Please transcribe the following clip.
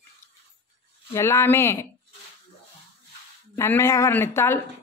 எல்லாமே நன்மையாக நினைத்தால்.